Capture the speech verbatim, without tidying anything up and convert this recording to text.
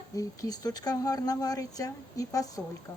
І кісточка гарна вариться, і фасолька.